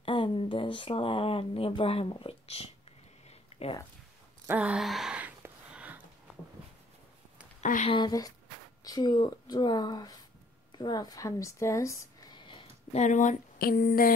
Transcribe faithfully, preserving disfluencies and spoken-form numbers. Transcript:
And Zlatan Ibrahimovic. Yeah. Uh, I have two dwarf, dwarf hamsters. That one in the.